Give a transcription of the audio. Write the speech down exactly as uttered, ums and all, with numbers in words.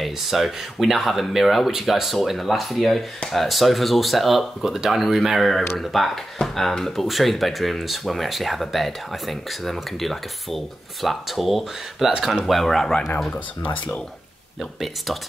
So we now have a mirror, which you guys saw in the last video. Uh, sofa's all set up. We've got the dining room area over in the back, um, but we'll show you the bedrooms when we actually have a bed, I think. So then we can do like a full flat tour. But that's kind of where we're at right now. We've got some nice little, little bits dotted